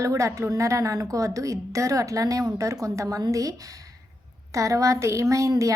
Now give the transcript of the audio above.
కూడా అట్లా ఉన్నారని అనుకోవద్దు, ఇద్దరు అట్లానే ఉంటారు కొంతమంది. తర్వాత ఏమైంది?